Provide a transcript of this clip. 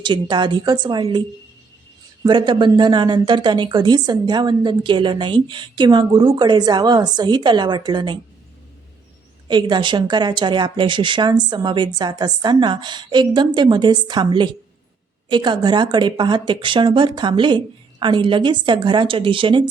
चिंता अधिकच वाढली. व्रतबंधनानंतर त्याने कधी संध्यावंदन केलं नाही किंवा गुरुकडे जावं असंही त्याला वाटलं नाही. एकदा शंकराचार्य आपल्या शिष्यांसमवेत जात असताना एकदम ते मध्येच थांबले. एका घराकडे पाहत ते क्षणभर थांबले आणि लगेच त्या घराच्या दिशेने.